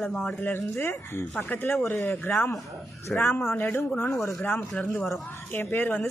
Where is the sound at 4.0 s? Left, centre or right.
Left.